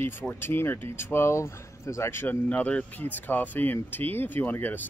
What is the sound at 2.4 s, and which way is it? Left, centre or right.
Speech, centre.